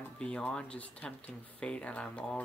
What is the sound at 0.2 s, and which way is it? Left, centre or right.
Speech, centre.